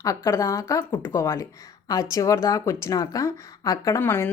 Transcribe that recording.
అక్కడ దాకా కుట్టుకోవాలి. ఆ చివరి దాకా వచ్చినాక అక్కడ మనం.